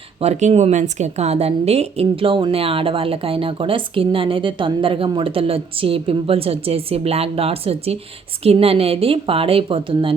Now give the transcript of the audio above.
Working ఉమెన్స్కే కాదండి, ఇంట్లో ఉన్న ఆడవాళ్ళకైనా కూడా స్కిన్ అనేది తొందరగా ముడతలు వచ్చి, పింపుల్స్ వచ్చేసి, బ్లాక్ డాట్స్ వచ్చి స్కిన్ అనేది పాడైపోతుందండి.